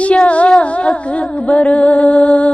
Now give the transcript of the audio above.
Shah Akbar.